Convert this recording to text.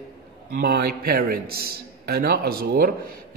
my parents. أنا أزور.